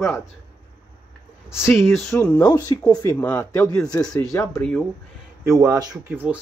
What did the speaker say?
Se isso não se confirmar até o dia 16 de abril, eu acho que você